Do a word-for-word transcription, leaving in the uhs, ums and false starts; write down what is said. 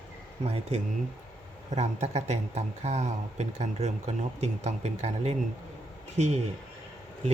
หมายถึง รำตั๊กแตนตำข้าว เป็นการเริมกนก ติงตองเป็นการละเล่นที่